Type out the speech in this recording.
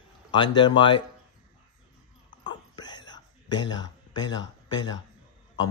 Under my umbrella. Bella, Bella, Bella.